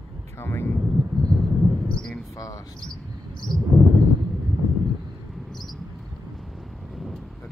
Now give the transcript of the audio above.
Coming in fast.